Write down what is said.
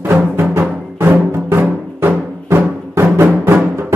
(no speech)